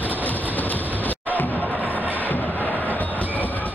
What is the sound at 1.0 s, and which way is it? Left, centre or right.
Music, left.